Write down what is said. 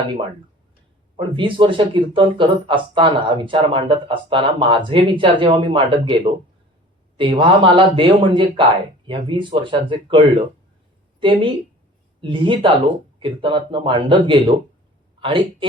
मांडलं. पण 20 वर्ष कीर्तन करत असताना, विचार मांडत असताना, माझे विचार जेव्हा मी मांडत गेलो तेव्हा मला देव म्हणजे काय या 20 वर्षात जे कळलं ते मी लिहित आलो, कीर्तनातनं मांडत गेलो आणि.